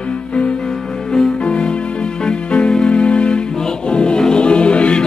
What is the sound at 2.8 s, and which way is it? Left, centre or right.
Music, left.